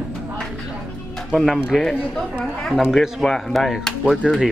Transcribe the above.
Có 5 ghế, 5 ghế spa đây với giới thiệu.